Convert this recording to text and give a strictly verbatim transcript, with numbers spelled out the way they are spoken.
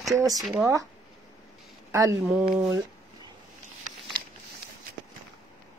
Surah Al-Mulk.